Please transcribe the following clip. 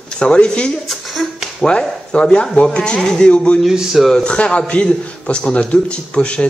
Ça va les filles? Ouais, ça va bien? Bon, petite vidéo bonus très rapide parce qu'on a deux petites pochettes.